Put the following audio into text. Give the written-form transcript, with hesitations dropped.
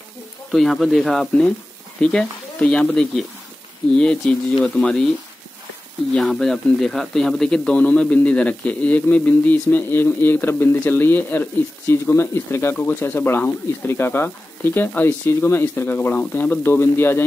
तो यहाँ पर देखा आपने, ठीक है। तो यहाँ पर देखिए ये चीज़ जो है तुम्हारी यहाँ पर आपने देखा, तो यहाँ पर देखिए दोनों में बिंदी दे रखी है, एक में बिंदी, इसमें एक तरफ बिंदी चल रही है और इस चीज़ को मैं इस तरीका को कुछ ऐसा बढ़ाऊं इस तरीका का, ठीक है, और इस चीज़ को मैं इस तरीका का बढ़ाऊं, तो यहाँ पर दो बिंदी आ जाएंगी।